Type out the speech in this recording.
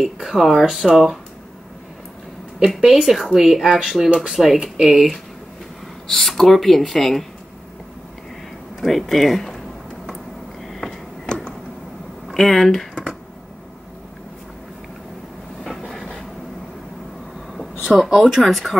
Car. So it basically actually looks like a scorpion thing right there. And so Ultron's car.